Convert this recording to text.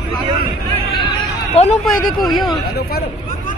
Ano pwede, kuya? Ano, paano?